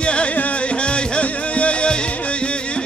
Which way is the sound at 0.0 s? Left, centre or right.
Left.